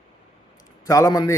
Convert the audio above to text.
చాలామంది.